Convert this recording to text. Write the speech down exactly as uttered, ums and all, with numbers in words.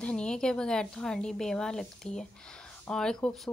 धनिए के बगैर तो हांडी बेवा लगती है और खूबसूरत।